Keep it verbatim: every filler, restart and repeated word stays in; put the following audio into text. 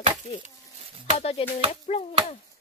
Các chị họ tao chỉ đừng lép lông nữa.